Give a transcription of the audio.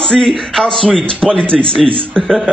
See how sweet politics is.